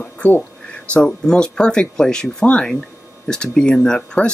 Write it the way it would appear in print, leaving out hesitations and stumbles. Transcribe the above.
Cool. So the most perfect place you find is to be in that present.